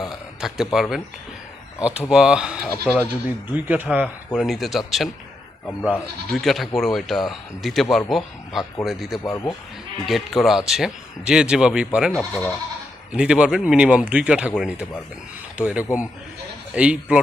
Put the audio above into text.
থাকতে পারবেন। অথবা আপনারা যদি 2 কাঠা করে নিতে চাচ্ছেন, আমরা 2 কাঠা করেও এটা দিতে পারবো, ভাগ করে দিতে পারবো। গেট করা আছে, যে যেভাবেই পারেন আপনারা নিতে পারবেন, মিনিমাম 2 কাঠা করে নিতে পারবেন। তো এরকম এই প্লট।